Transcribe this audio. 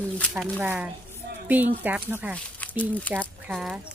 ฝันว่าปิงจับเนาะค่ะ ปิงจับขา